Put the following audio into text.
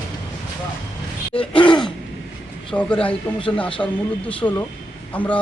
সহকারী হাই কমিশনে আসার মূল উদ্দেশ্য হলো আমরা।